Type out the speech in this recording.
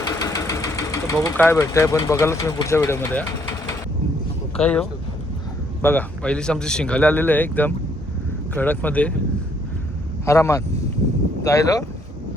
तर बघू काय भेटतंय, पण बघायला तुम्ही पुढच्या व्हिडिओमध्ये हा. काय हो, बघा, पहिलीच आमची शिंगाले आलेलं आहे एकदम कडकमध्ये, आरामात जायला.